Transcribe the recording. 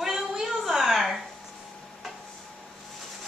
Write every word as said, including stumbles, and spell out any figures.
Where the wheels are.